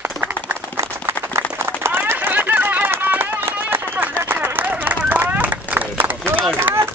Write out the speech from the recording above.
A jeszcze, że tego.